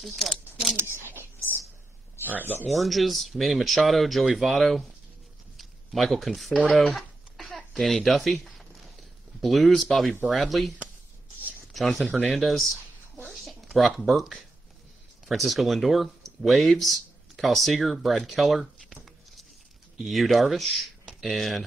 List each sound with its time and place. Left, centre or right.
0.0 s speech: centre
0.7 s speech: right
2.7 s speech: centre
6.7 s a sound: centre
9.4 s speech: centre
11.7 s speech: centre
13.7 s speech: centre
21.0 s a sound: centre
21.3 s speech: centre